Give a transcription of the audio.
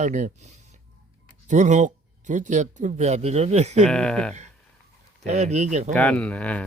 นี่ 06 07 08 นี่แล้วนี่ เออ ดีจากเขา กัน